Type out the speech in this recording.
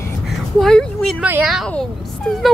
Why are you in my house? There's no